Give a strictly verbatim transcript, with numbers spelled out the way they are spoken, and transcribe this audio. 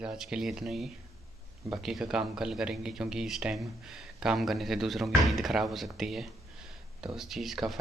आज के लिए इतना ही, बाकी का काम कल करेंगे, क्योंकि इस टाइम काम करने से दूसरों की नींद ख़राब हो सकती है, तो उस चीज़ का।